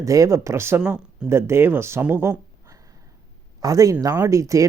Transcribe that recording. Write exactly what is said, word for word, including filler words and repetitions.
தேவ பிரசன்னம், இந்த தேவ சமூகம், அதை நாடி தேடி.